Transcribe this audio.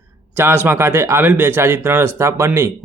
ચાણસ્મા ખાતે આવેલ બેચરાજી ત્રણ રસ્તા પરની.